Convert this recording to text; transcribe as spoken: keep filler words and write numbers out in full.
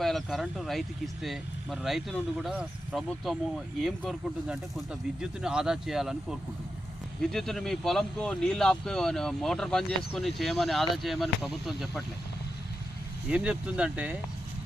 రూపాయల కరెంటు రైతుకి ఇస్తే మరి రైతు నుండి కూడా ప్రభుత్వము ఏం కోరుకుంటుందంటే కొంత విద్యుత్తుని ఆదా చేయాలని కోరుకుంటుంది. విద్యుత్తుని మీ పొలంకు నీళ్ళు ఆపుకు మోటార్ బంద్ చేసుకొని చేయమని, ఆదా చేయమని ప్రభుత్వం చెప్పట్లేదు. ఏం చెప్తుందంటే.